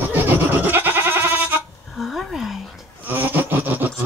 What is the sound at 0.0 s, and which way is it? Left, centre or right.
Goat, right.